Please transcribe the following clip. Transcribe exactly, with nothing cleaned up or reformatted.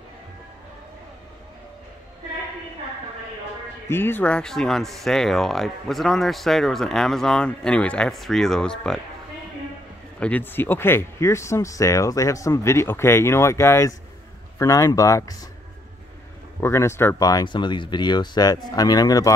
These were actually on sale. I was it on their site or was it Amazon? Anyways, I have three of those, but I did see, okay, here's some sales. They have some video. Okay, you know what, guys? For nine bucks, we're gonna start buying some of these video sets. I mean, I'm gonna buy